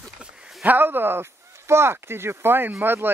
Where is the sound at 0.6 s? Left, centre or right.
Right.